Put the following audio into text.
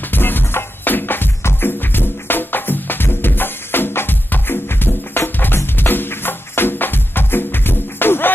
(no speech)